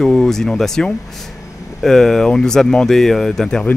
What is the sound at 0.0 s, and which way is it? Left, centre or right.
Speech, centre.